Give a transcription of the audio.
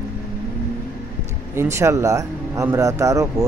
ইনশাল্লাহ আমরা তার ওপর।